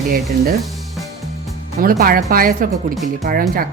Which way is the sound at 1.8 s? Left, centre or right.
Right.